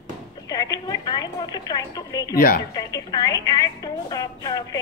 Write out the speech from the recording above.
That is what I am also trying to make you understand. If I add two.